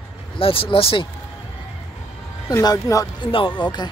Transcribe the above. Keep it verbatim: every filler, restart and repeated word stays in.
Let's let's see. No, no, no. Okay.